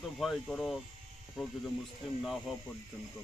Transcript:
ভয় করো প্রকৃত মুসলিম না হওয়া পর্যন্ত।